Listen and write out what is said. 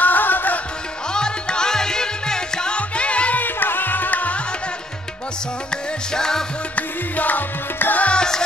और ज़ाहिर में शौक़ इबादत। बस हमें शेख जी आप जैसे।